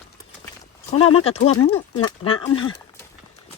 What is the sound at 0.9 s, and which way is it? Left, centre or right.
Speech, left.